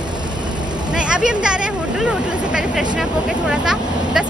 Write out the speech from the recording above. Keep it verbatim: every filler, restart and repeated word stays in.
नहीं, अभी हम जा रहे हैं होटल। होटल से पहले फ्रेश अप होके थोड़ा सा दस।